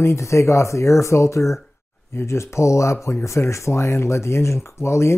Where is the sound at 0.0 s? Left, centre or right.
Left.